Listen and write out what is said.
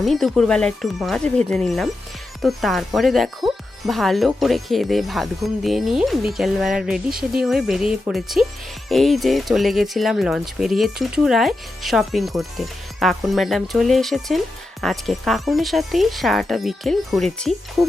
আমি দুপুরবেলা একটু মাছ ভেজে নিলাম। তো তারপরে দেখো ভালো করে খেয়ে দিয়ে ভাত ঘুম দিয়ে নিয়ে বিকেলবেলা রেডি সেডি হয়ে বেরিয়ে পড়েছি। এই যে চলে গেছিলাম লঞ্চ পেরিয়ে চুঁচুড়ায় শপিং করতে। কাকুন ম্যাডাম চলে এসেছেন। আজকে কাকুনের সাথেই সারাটা বিকেল ঘুরেছি, খুব।